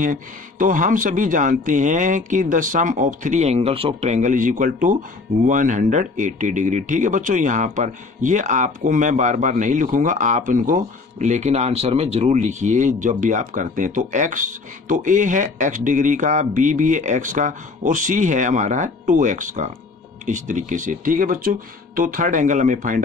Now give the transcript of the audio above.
हैं। तो हम सभी जानते हैं कि the sum of three angles of triangle is equal to 180 degree. ठीक है बच्चों, यहाँ पर ये आपको मैं बार बार नहीं लिखूंगा, आप इनको लेकिन आंसर में जरूर लिखिए जब भी आप करते हैं। तो x, तो A है x degree का, B भी है x का और C है हमारा 2x का, इस तरीके से। ठीक है बच्चों, तो थर्ड एंगल हमें फाइंड।